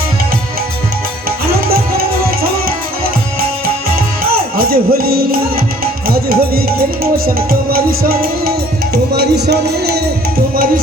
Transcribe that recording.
আনন্দ করে দেবো সবাই। আজ হোলি, আজ হোলি খেলবো শ্যাম তোমারই সনে, তোমারই সনে, তোমারই।